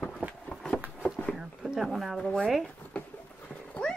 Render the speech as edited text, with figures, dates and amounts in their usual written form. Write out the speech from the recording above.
Here, put that one out of the way.